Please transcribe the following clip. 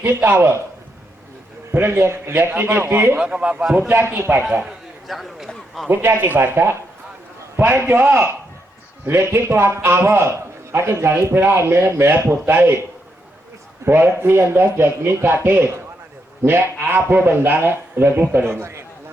લેખિત આવે એટલે લેખિત ગુજરાતી ભાષા, ગુજરાતી ભાષા. પણ જો લેખિત વાત આવે, માટે ઘણી ફેરા મેં પોતાએ કોર્ટની અંદર જજની સાથે મેં આ આપણું બંધારણ રજૂ કરેલું.